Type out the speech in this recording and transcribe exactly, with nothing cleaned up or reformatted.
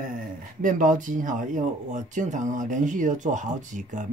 面包机哈，因为我经常啊连续的做好几个。